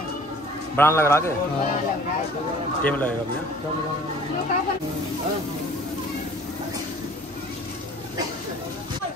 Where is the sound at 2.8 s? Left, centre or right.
Centre.